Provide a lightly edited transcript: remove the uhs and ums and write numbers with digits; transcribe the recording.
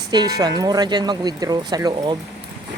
Station, mura dyan mag-withdraw sa loob.